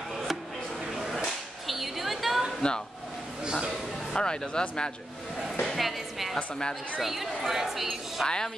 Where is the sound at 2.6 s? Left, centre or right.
Left.